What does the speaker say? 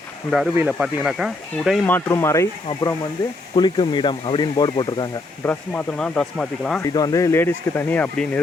இந்த அருவியில் பார்த்தீங்கன்னாக்கா உடை மாற்றும் அறை, அப்புறம் வந்து குளிக்கும் இடம் அப்படின்னு போர்டு போட்டிருக்காங்க. ட்ரெஸ் மாற்றணும்னா ட்ரெஸ் மாற்றிக்கலாம். இது வந்து லேடிஸ்க்கு தனி அப்படின்னு.